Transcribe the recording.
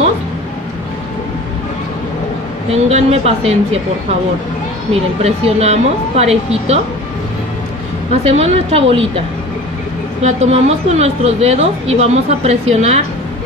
Ténganme paciencia, por favor. Miren, presionamos parejito. Hacemos nuestra bolita. La tomamos con nuestros dedos y vamos a presionar.